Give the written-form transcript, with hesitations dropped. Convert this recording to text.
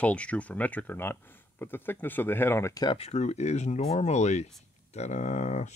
Holds true for metric or not, but the thickness of the head on a cap screw is normally, ta-da,